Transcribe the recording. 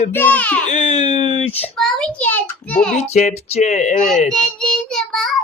1, 2, 3. Bu bir kepçe. Evet.